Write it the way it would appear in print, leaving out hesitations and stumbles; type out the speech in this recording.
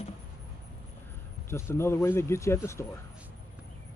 Just another way they get you at the store.